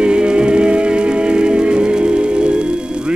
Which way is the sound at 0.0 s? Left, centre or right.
Right.